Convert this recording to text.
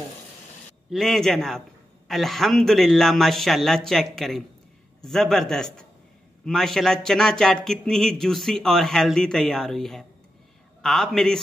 लें जनाब, अल्हम्दुलिल्लाह माशाअल्लाह, चेक करें, ज़बरदस्त माशाअल्लाह चना चाट कितनी ही जूसी और हेल्दी तैयार हुई है। आप मेरी।